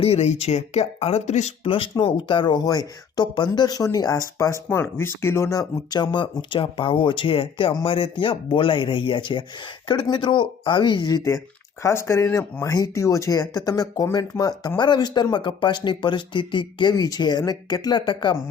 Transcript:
રહી છે કે 38 પ્લસનો ઉતારો હોય તો 1500ની આસપાસ પણ 20 કિલોના ઊંચામાં ઊંચા ભાવો છે તે અમારે ત્યાં બોલાઈ રહ્યા છે. ખેડૂત મિત્રો, આવી જ રીતે ખાસ કરીને માહિતીઓ છે તો તમે કોમેન્ટમાં તમારા વિસ્તારમાં કપાસની પરિસ્થિતિ કેવી છે અને કેટલા ટકા